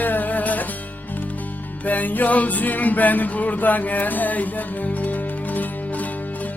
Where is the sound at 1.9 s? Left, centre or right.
Left.